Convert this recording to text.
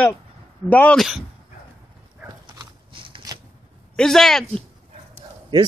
Up, dog? Is that? It's